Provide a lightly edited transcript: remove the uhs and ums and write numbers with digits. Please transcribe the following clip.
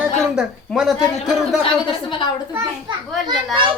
काय करून मला तरी करून दाखव. मला आवडत होती. बोललेला.